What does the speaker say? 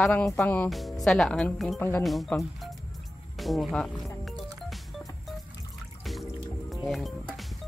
Parang pang salaan, yung pang ganun, pang kuha. Ayan.